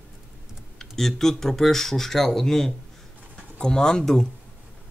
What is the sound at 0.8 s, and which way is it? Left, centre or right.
Speech, centre.